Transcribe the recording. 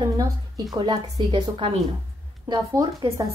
Términos y Kolak sigue su camino. Gafur, que está